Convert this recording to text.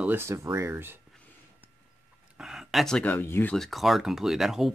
List of rares. That's like a useless card completely. That whole